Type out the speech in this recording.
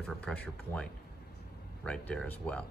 Different pressure point right there as well.